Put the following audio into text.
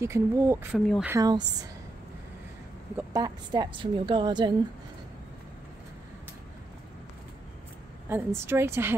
You can walk from your house. You've got back steps from your garden. And then straight ahead.